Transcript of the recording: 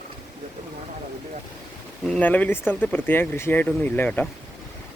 നിലവിൽ ഈ സ്ഥലത്ത് പ്രത്യേക കൃഷിയായിട്ടൊന്നും ഇല്ല കേട്ടോ.